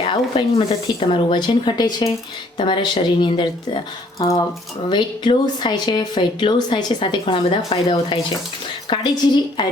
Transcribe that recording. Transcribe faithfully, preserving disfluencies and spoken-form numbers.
આ ઉપાયની મદદથી તમારું વજન ઘટે છે, તમારા શરીરની અંદર વેટ લોસ થાય છે, ફેટ લોસ થાય છે, સાથે ઘણા બધા ફાયદાઓ થાય છે. કાળી જીરી.